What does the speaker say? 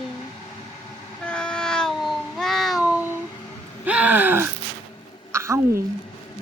아옹 아옹. 아옹.